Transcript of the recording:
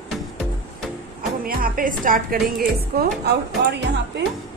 अब हम यहाँ पे स्टार्ट करेंगे इसको। और यहाँ पे।